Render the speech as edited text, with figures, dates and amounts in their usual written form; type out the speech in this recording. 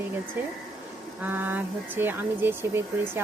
গেছে। আর হচ্ছে আমি যে শেপের করেছি।